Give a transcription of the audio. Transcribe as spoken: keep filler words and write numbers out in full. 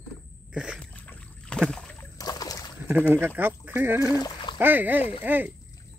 Con cá cóc. Ê ê ê.